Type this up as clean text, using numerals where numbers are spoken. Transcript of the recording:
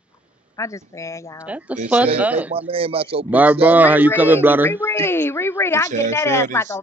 I just playing y'all. Shut the fuck Bitch ass, up. Take my name out your PTR. Bar, bar, how you coming, Riri, blotter? Riri, Riri, I get bitch ass that ass like shorties. a